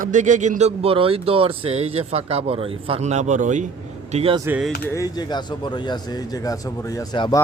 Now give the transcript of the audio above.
দিকে কিন্তু বড়ই ধরছে, এই যে ফাঁকা বড়ই, ফাঁকনা বড়ই, ঠিক আছে। এই যে গাছও বড়ই আছে, এই যে গাছও বড়ই আছে। আবার।